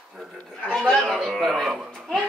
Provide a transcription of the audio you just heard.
De